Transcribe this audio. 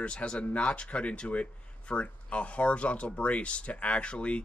Has a notch cut into it for a horizontal brace to actually